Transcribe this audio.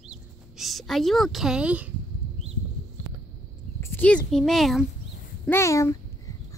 Are you okay? Excuse me, ma'am. Ma'am.